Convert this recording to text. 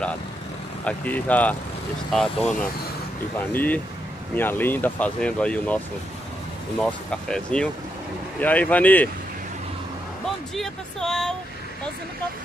Aqui já está a dona Ivani, minha linda, fazendo aí o nosso cafezinho. E aí, Ivani? Bom dia, pessoal. Fazendo café.